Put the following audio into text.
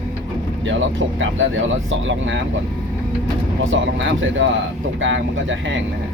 เดี๋ยวเราถกกลับแล้วเดี๋ยวเราเสาะรองน้ำก่อน พอเสาะรองน้ำเสร็จก็ตรงกลางมันก็จะแห้งนะฮะ